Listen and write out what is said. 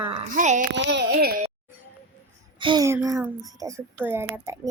Hei. Hei, mau. Saya tak suka lah dapat ni.